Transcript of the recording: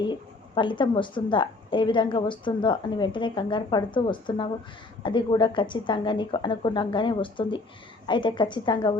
ఫలితం వస్తుందా, ఏ విధంగా వస్తుందో అని వెంటనే కంగారు పడుతూ వస్తున్నావు. అది కూడా ఖచ్చితంగా నీకు అనుకూలంగానే వస్తుంది. అయితే ఖచ్చితంగా.